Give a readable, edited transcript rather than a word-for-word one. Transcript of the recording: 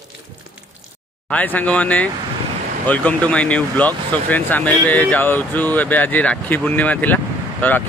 ହାଏ ସାଙ୍ଗମାନେ, welcome to my new vlog. So friends, ଆମେ ଏବେ ଯାଉଛୁ। ଏବେ ଆଜି ରାକ୍ଷୀ ପୂର୍ଣ୍ଣିମା ଥିଲା ତ ରାକ୍ଷୀ।